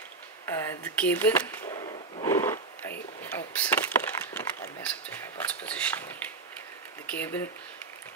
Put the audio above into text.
The cable, oops, I messed up the tripod's position. The cable.